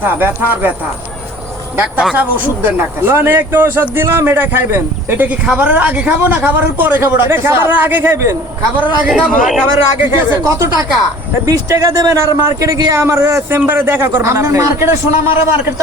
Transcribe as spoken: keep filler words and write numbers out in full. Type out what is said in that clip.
ব্যথা আর ব্যথা। ডাক্তার সাহেব ওষুধ দেন ডাক্তার। লন, একটা ওষুধ দিলাম, এটা খাইবেন। এটা কি খাবারের আগে খাবো না খাবারের পরে খাবো? ডাক্তার এটা খাবারের আগে খাইবেন। খাবারের আগে খাবো? হ্যাঁ, খাবারের আগে ঠিক আছে, খাবেন। কত টাকা? বিশ টাকা দেবেন, আর মার্কেটে গিয়ে আমার চেম্বারে দেখা করবেন। আপনি। আপনার মার্কেটে সোনা মারা মার্কেট।